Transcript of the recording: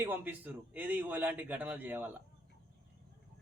పంపిస్తున్నారు. ఏది ఇగో ఇలాంటి ఘటనలు చేయవల్ల.